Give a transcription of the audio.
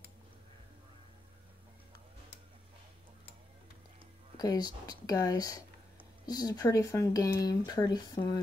Okay, guys, this is a pretty fun game, pretty fun.